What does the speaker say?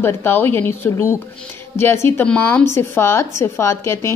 बर्ताव यानी सुलूक जैसी तमाम सिफात, सिफात कहते हैं।